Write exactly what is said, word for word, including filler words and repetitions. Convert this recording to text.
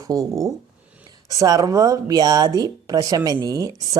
സർവവ്യാധി പ്രശമനി.